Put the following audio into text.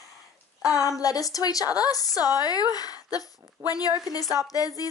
letters to each other. So when you open this up, there's these